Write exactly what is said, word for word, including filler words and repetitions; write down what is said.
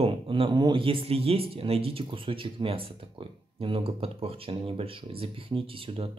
Если есть, найдите кусочек мяса такой, немного подпорченный, небольшой. Запихните сюда.